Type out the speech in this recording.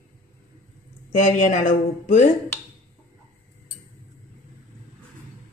தேவையான அளவு உப்பு.